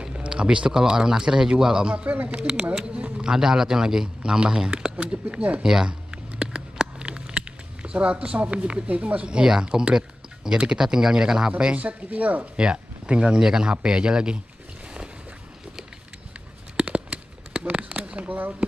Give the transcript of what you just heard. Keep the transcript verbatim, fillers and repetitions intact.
Habis itu kalau orang naksir saya jual, Om. H P lengketnya gimana tuh? Ada alatnya lagi nambahnya. Penjepitnya? Iya. seratus sama penjepitnya itu maksudnya? Iya, komplit. Jadi kita tinggal nyediakan H P. Satu set gitu ya? Iya, tinggal menyediakan H P aja lagi. Bagus yang ke laut.